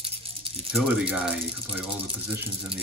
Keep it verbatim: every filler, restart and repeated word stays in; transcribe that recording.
Utility guy. You can play all the positions in the